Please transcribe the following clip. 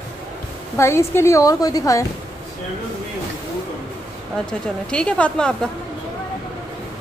भाई इसके लिए और कोई दिखाएं। अच्छा चलो ठीक है फातिमा आपका।